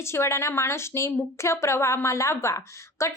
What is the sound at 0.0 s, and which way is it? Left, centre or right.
A woman's voice, left.